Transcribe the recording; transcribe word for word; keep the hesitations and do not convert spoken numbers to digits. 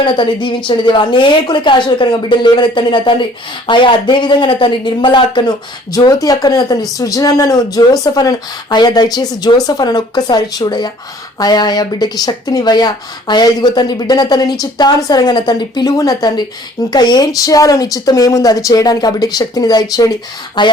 నా తండ్రి దీవించండి దేవా. అనేకులకి ఆశీర్వాదకరంగా బిడ్డలు లేవనెత్తండి నా తండ్రి. అయా, అదే విధంగా నా తండ్రి నిర్మల అక్కను, జ్యోతి అక్కను, నా తండ్రి సృజనన్నను, జోసఫ్ అనను, అయ్యా దయచేసి జోసఫ్ అనను ఒక్కసారి చూడయ్యా. అయా అయా బిడ్డకి శక్తినివ్వయ్యా. అయా ఇదిగో తండ్రి, బిడ్డ నా తండ్రి నీ చిత్తానుసారంగా నా తండ్రి పిలువు నా తండ్రి, ఇంకా ఏం చేయాలో నీ చిత్తం ఏముందో అది చేయడానికి ఆ బిడ్డకి శక్తిని దయచేయండి అయా.